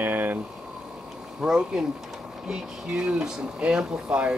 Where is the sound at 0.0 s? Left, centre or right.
Right.